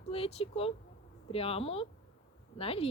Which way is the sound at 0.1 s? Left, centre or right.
Left.